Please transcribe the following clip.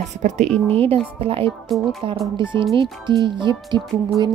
Seperti ini, dan setelah itu taruh di sini, diyip, dibumbuin.